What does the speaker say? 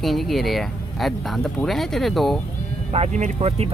کنج گریا؟ ایہہ دند پورے نیں تیرے دو؟ باجی، میری پوتی۔